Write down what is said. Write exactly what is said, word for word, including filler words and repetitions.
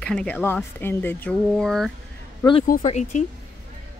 Kind of get lost in the drawer. Really cool for eighteen.